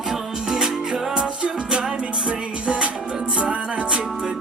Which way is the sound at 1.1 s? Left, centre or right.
Right.